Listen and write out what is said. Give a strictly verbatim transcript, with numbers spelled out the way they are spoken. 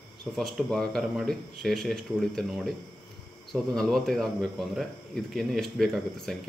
So first ಭಾಗಾಕಾರ ಮಾಡಿ ಶೇಷ ಎಷ್ಟು ಉಳಿಯುತ್ತೆ ನೋಡಿ. ಸೊ ಅದು ನಲ್ವತ್ತೈದು ಆಗಬೇಕು ಅಂದರೆ ಇದಕ್ಕೆ ಇನ್ನು ಎಷ್ಟು ಬೇಕಾಗುತ್ತೆ ಸಂಖ್ಯೆ.